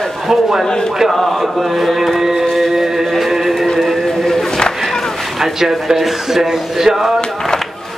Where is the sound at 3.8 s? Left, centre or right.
Centre.